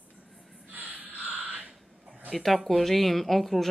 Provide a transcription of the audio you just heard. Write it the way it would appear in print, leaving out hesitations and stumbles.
I tako živim okružen.